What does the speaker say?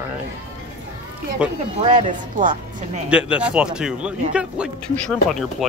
All right. Yeah, I think the bread is fluff to me. Yeah, that's fluff too. Look, you got like 2 shrimp on your plate.